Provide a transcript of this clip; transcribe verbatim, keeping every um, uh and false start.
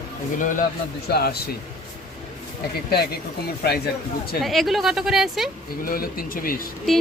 এগুলো হলো আপনার দুশো আশি। এক একটা এক এক রকমের প্রাইস আর কি, বুঝছেন? এগুলো কত করে আছে? এগুলো হলো তিনশো বিশ।